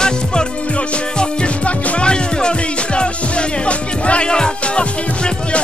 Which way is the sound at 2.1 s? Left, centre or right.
Left.